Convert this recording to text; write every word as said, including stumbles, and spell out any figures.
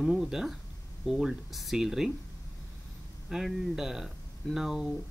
Remove the old seal ring, and uh, now.